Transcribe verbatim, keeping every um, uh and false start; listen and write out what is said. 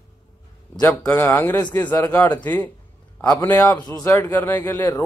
जब कांग्रेस की सरकार थी, अपने आप सुसाइड करने के लिए।